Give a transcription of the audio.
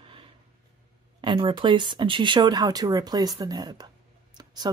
And she showed how to replace the nib. So